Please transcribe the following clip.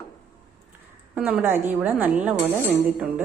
അപ്പം നമ്മുടെ അരി ഇവിടെ നല്ലപോലെ വെന്തിട്ടുണ്ട്.